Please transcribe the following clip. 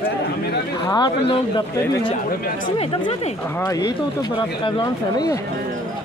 हाँ तो लोग दबते भी हैं इसमें दब जाते हैं। हाँ यही तो बर्फ एवलांच है ना ये।